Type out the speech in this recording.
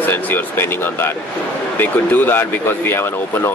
Cents you're spending on that. They could do that because we have an open